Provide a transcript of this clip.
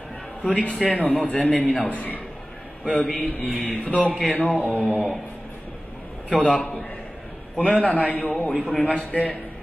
空力性能の全面見直し、および駆動系の強度アップ、このような内容を織り込みまして。